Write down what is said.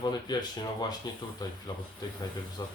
Czerwony pierścień, no właśnie tutaj, chwila, bo tutaj ich najpierw zabiję.